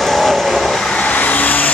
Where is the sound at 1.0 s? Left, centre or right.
Left.